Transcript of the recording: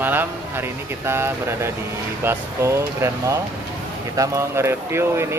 Malam hari ini kita berada di Basco Grand Mall. Kita mau nge-review ini.